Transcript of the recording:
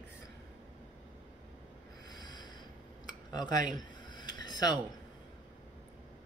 Okay, so.